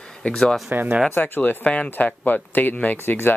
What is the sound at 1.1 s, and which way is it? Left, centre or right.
Speech, left.